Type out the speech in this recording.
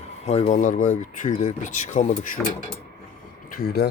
Hayvanlar bayağı bir tüyle, bir çıkamadık şu tüyden.